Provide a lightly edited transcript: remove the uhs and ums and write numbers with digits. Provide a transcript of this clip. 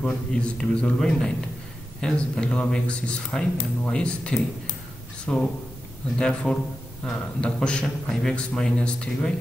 Is divisible by 9. Hence value of x is 5 and y is 3. So therefore the question 5x minus 3y.